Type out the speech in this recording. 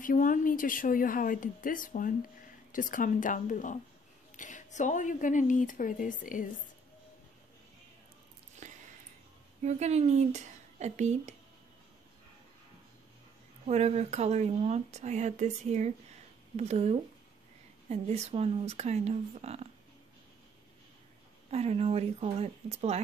If you want me to show you how I did this one, just comment down below. So all you're gonna need for this is, you're gonna need a bead, whatever color you want. I had this here, blue, and this one was kind of, I don't know what you call it, it's black.